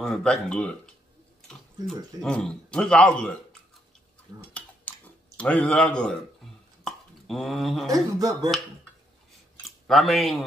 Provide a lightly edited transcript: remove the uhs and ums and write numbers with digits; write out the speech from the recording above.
Bacon good. It's all good. It's all good. Mm-hmm. It's a good breakfast. I mean,